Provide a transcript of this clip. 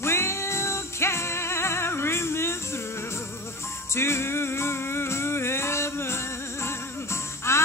Will carry me through to heaven.